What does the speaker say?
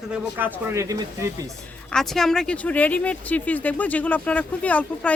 দেখবো কাজ করা readymade three piece. আজকে আমরা কিছু readymade three piece দেখবো, যেগুলো আপনারা খুবই অল্প প্রাইস।